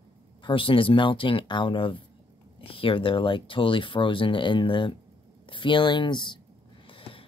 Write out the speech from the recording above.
Person is melting out of here. They're like totally frozen in the feelings.